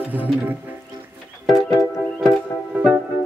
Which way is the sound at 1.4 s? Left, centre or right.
Centre.